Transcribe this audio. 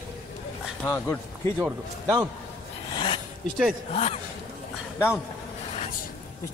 हाँ गुड, खींच और down, stage down.